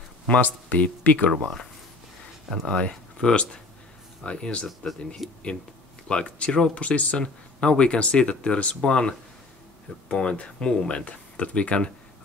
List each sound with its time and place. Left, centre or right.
0.4 s speech: left
2.6 s speech: centre
4.6 s speech: centre
6.0 s speech: centre